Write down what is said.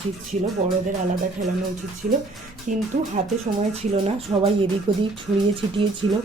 উচিত ছিল, বড়দের আলাদা খেলানো উচিত ছিল, কিন্তু হাতে সময় ছিল না, সবাই এদিক ওদিক ছড়িয়ে ছিটিয়ে ছিল।